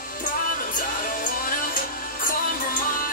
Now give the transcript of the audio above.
Problems, I don't wanna compromise.